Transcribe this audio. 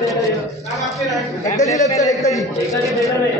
Ekta ji left side, Ekta ji.